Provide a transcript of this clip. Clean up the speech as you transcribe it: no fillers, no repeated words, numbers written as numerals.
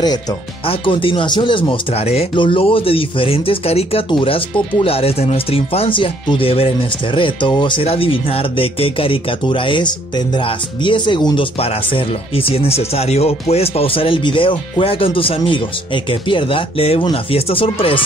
Reto. A continuación les mostraré los logos de diferentes caricaturas populares de nuestra infancia. Tu deber en este reto será adivinar de qué caricatura es. Tendrás 10 segundos para hacerlo y si es necesario puedes pausar el video. Juega con tus amigos. El que pierda le debe una fiesta sorpresa.